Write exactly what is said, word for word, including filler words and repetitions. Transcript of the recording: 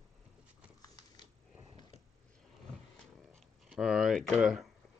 All right, got a